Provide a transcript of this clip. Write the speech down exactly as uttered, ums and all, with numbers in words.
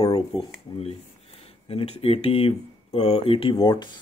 For Oppo only, and it's eighty, uh, eighty watts.